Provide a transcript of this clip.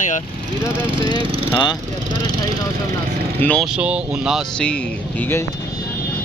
यार? 0301। हाँ। 7328 979। 979, ठीक है जी।